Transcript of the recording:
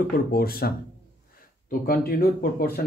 Proportion. तो continued proportion.